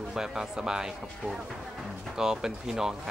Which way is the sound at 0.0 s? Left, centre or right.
Centre.